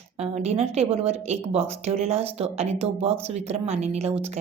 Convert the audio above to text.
Dinner टेबलवर एक box ठेवलेला असतो आणि तो बॉक्स विक्रम मानिनीला उचकायला.